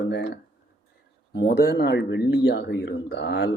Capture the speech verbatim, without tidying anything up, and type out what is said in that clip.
முத நாள் வெள்ளியாக இருந்தால்.